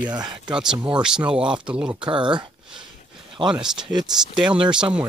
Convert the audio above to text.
Got some more snow off the little car. Honest, it's down there somewhere.